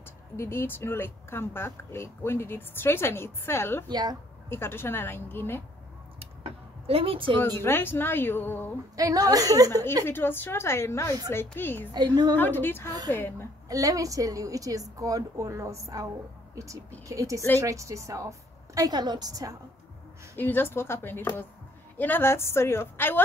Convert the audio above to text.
Did it, like come back? Like when did it straighten itself? Yeah. Ikatoshana na ingine? Let me tell you. Right now you... I know. I mean, if it was shorter and now it's like this. I know. How did it happen? Let me tell you, it is God who knows how it stretched itself. I cannot tell. You just woke up and it was, you know that story of I